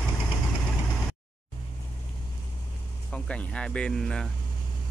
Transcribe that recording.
Phong cảnh hai bên.